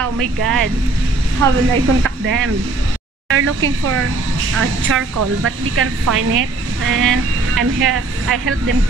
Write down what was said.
Oh my God, how will I contact them? They're looking for charcoal, but they can't find it. And I'm here. I help them.